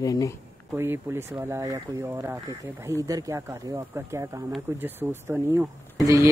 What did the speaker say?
रहने। कोई पुलिस वाला या कोई और आके कहे भाई इधर क्या कर रहे हो, आपका क्या काम है, कोई जासूस तो नहीं हो। जी।